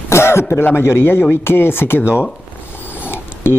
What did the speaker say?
Pero la mayoría yo vi que se quedó.